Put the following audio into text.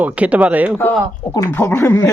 খেতে পারে, কোনো প্রবলেম নেই।